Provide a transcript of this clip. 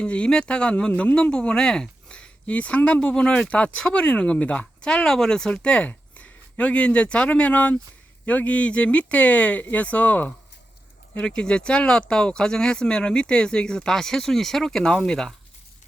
이제 2m가 넘는 부분에 이 상단 부분을 다 쳐버리는 겁니다. 잘라 버렸을 때 여기 이제 자르면은 여기 이제 밑에에서 이렇게 이제 잘랐다고 가정했으면은 밑에서 여기서 다 새순이 새롭게 나옵니다.